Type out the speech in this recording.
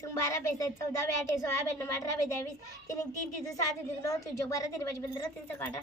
12, 2 7 14, 2 8 16, 2 9 18, 2 10 20, 3 1 3, 3 2 6, 3 1 9, 3 4 12, 3 5 15, 3 6 18.